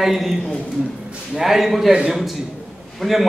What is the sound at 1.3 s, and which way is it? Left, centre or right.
A man's voice, centre.